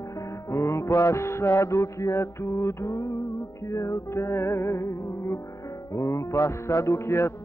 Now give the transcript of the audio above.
Um passado que é tudo que eu tenho, um passado que é